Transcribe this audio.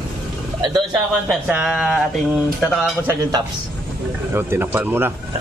Doon sa kwan, sa ating tatawagan ko sa yung tops. O, tinakpan muna.